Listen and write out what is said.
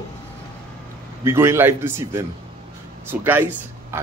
We going live this evening. So guys, I